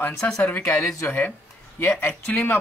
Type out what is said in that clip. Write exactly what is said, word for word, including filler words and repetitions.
अंसा सर्विकैलिस जो है ये एक्चुअली में।